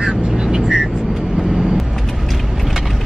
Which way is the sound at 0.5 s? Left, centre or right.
Right.